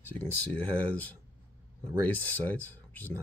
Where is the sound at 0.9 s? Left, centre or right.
Centre.